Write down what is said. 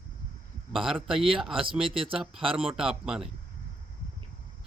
भारतीय अस्मितेचा फार मोठा अपमान आहे.